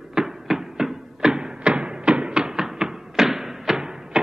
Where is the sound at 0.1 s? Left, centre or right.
Centre.